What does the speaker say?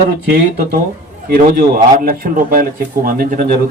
చేయూతతో ఈరోజు 6 లక్షల రూపాయల చెక్కు అందించడం జరుగుతుంది.